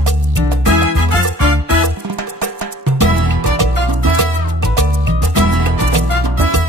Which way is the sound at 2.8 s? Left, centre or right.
Right.